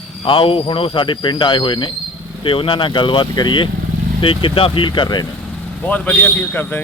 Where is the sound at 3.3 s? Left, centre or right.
Left.